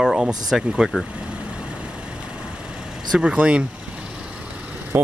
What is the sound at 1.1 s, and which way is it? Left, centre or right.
Vehicle, centre.